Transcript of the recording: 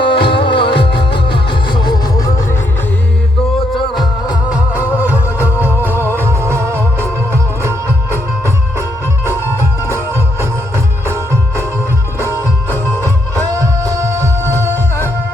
સોનરી તો ચડાવજો.